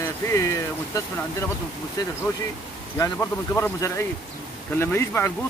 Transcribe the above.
في مستثمر عندنا برضه اسمه السيد الحوشي، يعني برضه من كبار المزارعين، كان لما يجمع الجوز.